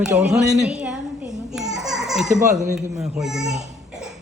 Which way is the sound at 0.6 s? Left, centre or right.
Centre.